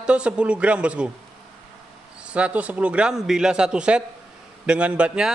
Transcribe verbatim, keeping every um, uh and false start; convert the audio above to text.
seratus sepuluh gram bosku. seratus sepuluh gram bila satu set dengan batnya.